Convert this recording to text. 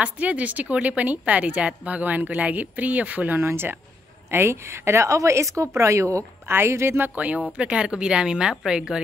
शास्त्रीय दृष्टिकोणले पनि पारिजात भगवानको लागि प्रिय फूल हुनुहुन्छ है। र अब यसको प्रयोग आयुर्वेदमा कैयौँ प्रकारको बिरामीमा प्रयोग।